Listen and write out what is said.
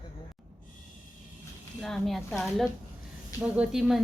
आम्ही आता आलो भगवती.